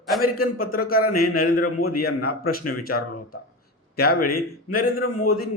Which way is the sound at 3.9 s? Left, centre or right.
Left.